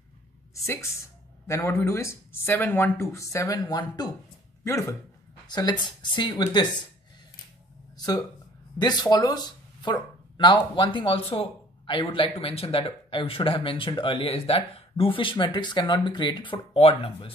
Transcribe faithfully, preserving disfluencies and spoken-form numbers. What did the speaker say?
six. Then what we do is seven one two, seven one two. Beautiful. So let's see with this. So this follows for now. One thing also I would like to mention that I should have mentioned earlier is that Duffish matrix cannot be created for odd numbers.